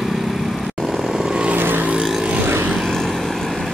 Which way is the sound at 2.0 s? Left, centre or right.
Centre.